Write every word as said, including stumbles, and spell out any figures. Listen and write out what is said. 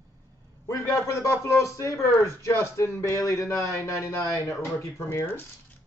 We've got for the Buffalo Sabres, Justin Bailey to nine ninety-nine rookie premieres.